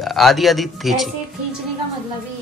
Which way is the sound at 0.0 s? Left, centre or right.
Centre.